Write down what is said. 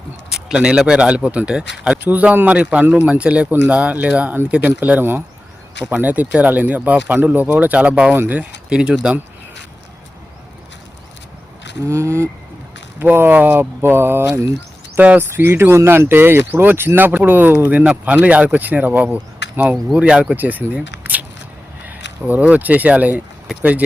ఇట్లా నేలపై రాలిపోతుంటే అది చూద్దాం. మరి పండు మంచిగా లేకుండా లేదా అందుకే తెంపలేరేమో. ఓ పండు అయితే ఇప్పుడే రాలింది. అబ్బా, పండు లోపల కూడా చాలా బాగుంది, తిని చూద్దాం. బాబా, ఎంత స్వీట్గా ఉందంటే ఎప్పుడో చిన్నప్పుడు తిన్న పండ్లు యాదకొచ్చినాయి రా బాబు. మా ఊరు యాదకొచ్చేసింది. ఒక రోజు వచ్చేసేయాలి రిక్వెస్ట్.